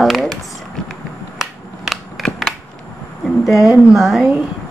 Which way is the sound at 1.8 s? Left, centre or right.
Centre.